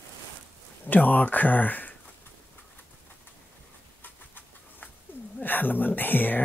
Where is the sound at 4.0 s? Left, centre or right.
Left.